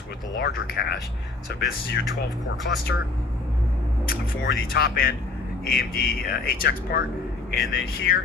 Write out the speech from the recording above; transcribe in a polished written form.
With the larger cache. So this is your 12-core cluster for the top end AMD HX part. And then here